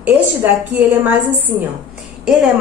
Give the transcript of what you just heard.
Este daqui, ele é mais assim, ó. Ele é